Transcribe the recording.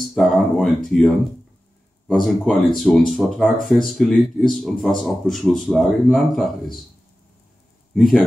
Daran orientieren, was im Koalitionsvertrag festgelegt ist und was auch Beschlusslage im Landtag ist. Nicht, Herr